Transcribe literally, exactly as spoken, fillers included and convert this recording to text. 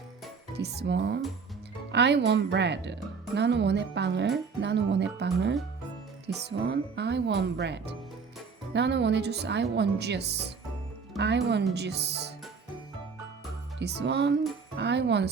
This one. I want bread. 나는 원해 빵을. 나는 원해 빵을. This one. I want bread. 나는 원해 주스. I want juice. I want juice. This one. I want.